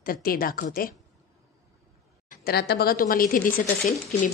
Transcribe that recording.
तर ते दाखवते. तर आता बघा, तुम्हाला इथे दिसत असेल की मी